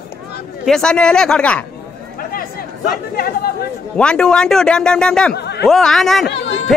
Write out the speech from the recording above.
त्यसरी नै हेले Khadka. 1 2 1 2 dam dam dam dam हो हान हान।